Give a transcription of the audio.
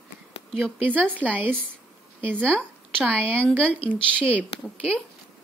Your pizza slice is a triangle in shape, okay?